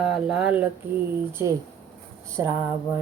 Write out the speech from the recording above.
લાલ કી જય. શ્રાવણ.